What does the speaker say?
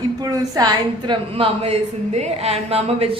ఇప్పుడు సాయంత్రం మా అమ్మ చేసింది. అండ్ మా అమ్మ వెజ్.